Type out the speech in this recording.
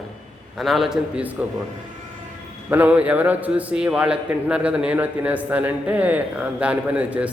అనాలోచన తీసుకోకూడదు. మనం ఎవరో చూసి వాళ్ళకి తింటున్నారు కదా నేను తినేస్తానంటే దానిపైన అది చేస్తుంది.